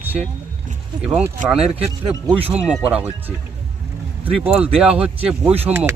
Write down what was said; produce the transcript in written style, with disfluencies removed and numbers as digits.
এবং ত্রাণের ক্ষেত্রে বৈষম্য করা হচ্ছে, ত্রিপল দেয়া হচ্ছে, বৈষম্য।